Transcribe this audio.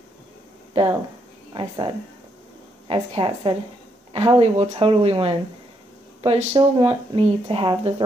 Belle, I said. As Kat said, Allie will totally win, but she'll want me to have the